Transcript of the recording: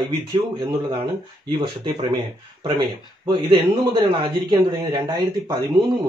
വൈവിധ്യവും എന്നുള്ളതാണ് ഈ വർഷത്തെ പ്രമേയം. അപ്പോൾ ഇത് എന്നു മുതലാണ് ആചരിക്കാൻ തുടങ്ങിയത്? 2013.